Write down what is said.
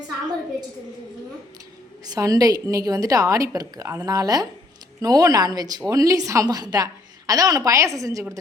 சாம்பார் பேச்சு தந்துருக்கீங்க. சண்டே இன்னைக்கு வந்துட்டு ஆடிப்பெருக்கு, அதனால் no non veg, only sambar தான். அதான் உனக்கு பாயாசம் செஞ்சு கொடுத்து.